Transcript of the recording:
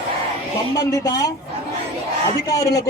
సంబంధిత అధికారులకు.